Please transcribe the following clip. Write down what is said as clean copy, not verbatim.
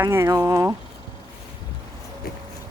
해요.